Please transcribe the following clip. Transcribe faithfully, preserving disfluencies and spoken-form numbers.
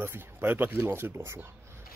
Par exemple, toi, tu veux lancer ton son.